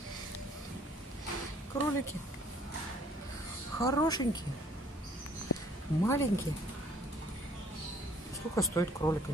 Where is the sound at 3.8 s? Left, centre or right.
Centre.